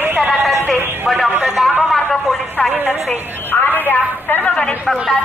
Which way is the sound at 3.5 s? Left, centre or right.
Left.